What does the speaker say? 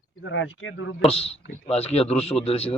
ಇದು ರಾಜಕೀಯ ದುರುದ್ದೇಶ. ರಾಜಕೀಯ ದುರುಸ್ತು ಉದ್ದೇಶದಿಂದ.